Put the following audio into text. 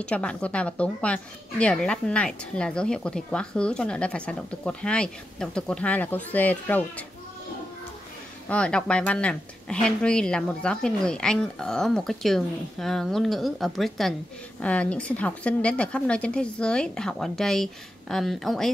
Cho bạn cô ta vào tối hôm qua. Giờ last night là dấu hiệu của thì quá khứ, cho nên ở đây phải xài động từ cột 2. Động từ cột 2 là câu C, wrote. Rồi, đọc bài văn nè. Henry là một giáo viên người Anh ở một cái trường ngôn ngữ ở Britain. Những học sinh đến từ khắp nơi trên thế giới học ở đây. Ông ấy.